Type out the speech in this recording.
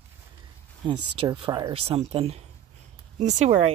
A stir fry or something. You can see where I